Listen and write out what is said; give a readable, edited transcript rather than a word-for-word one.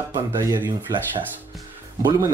Pantalla de un flashazo. Volumen.